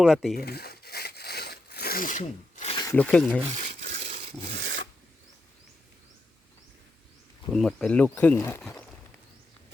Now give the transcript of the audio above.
กละตี ลูกครึ่ง ลูกครึ่งใช่ไหม คุณหมดเป็นลูกครึ่งแล้ว